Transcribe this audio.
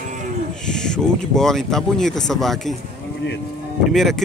Show de bola, hein? Tá bonita essa vaca, hein? Tá bonita. Primeira.